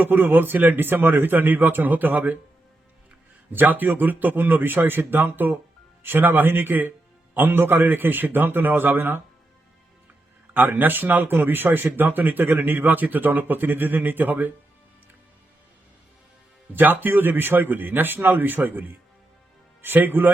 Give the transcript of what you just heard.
পূর্বে বলছিলেন ডিসেম্বরের ভিতর নির্বাচন হতে হবে, জাতীয় গুরুত্বপূর্ণ বিষয় সিদ্ধান্ত সেনাবাহিনীকে অন্ধকারে রেখে সিদ্ধান্ত নেওয়া যাবে না, আর ন্যাশনাল কোনো বিষয় সিদ্ধান্ত নিতে গেলে নির্বাচিত জনপ্রতিনিধিদের নিতে হবে। জাতীয় যে বিষয়গুলি, ন্যাশনাল বিষয়গুলি, সেইগুলো।